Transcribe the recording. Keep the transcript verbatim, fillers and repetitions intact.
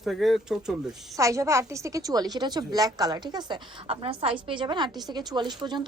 থেকে চৌচল্লিশ। সাইজ হবে আটত্রিশ থেকে চুয়াল্লিশ। এটা হচ্ছে ব্ল্যাক কালার, ঠিক আছে? আপনার সাইজ পেয়ে যাবেন আটত্রিশ থেকে চুয়াল্লিশ পর্যন্ত।